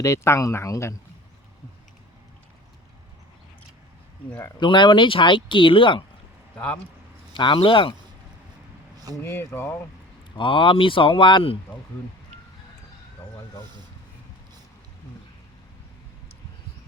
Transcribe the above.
ได้ตั้งหนังกัน เนี่ย ลุงนายวันนี้ฉายกี่เรื่อง สาม สามเรื่อง พรุ่งนี้สอง อ๋อ มี2 วัน 2 คืน 2 วัน 2 คืน